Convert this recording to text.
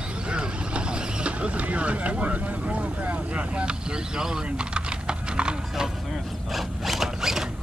Those are ERX4 actually. Yeah, they're Delrin. They're gonna sell clearance or something.